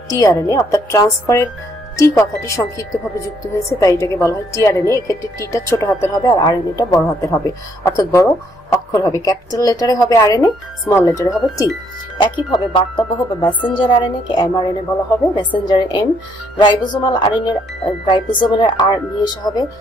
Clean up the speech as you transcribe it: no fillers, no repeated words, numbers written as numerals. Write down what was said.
TRNA, অর্থাৎ ট্রান্সফারের টি কথাটি সংক্ষিপ্তভাবে যুক্ত হয়েছে, তাই এটাকে বলা হয় টিআরএনএ। এক্ষেত্রে টিটা ছোট হাতের হবে আর আরএনএটা বড় হাতের হবে, অর্থাৎ বড় অক্ষর হবে। ক্যাপিটাল লেটারে হবে আরএনএ, স্মল লেটারে হবে টি। একইভাবে বার্তাবহ বা মেসেঞ্জার আরএনএ কে এমআরএনএ বলা হবে, মেসেঞ্জারের M. Ribosomal RNA রাইবোজোমালের আর নিয়ে এসে হবে।